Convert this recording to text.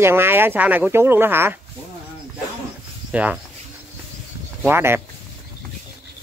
Vàng mai á, sau này của chú luôn đó hả? Dạ. Quá đẹp.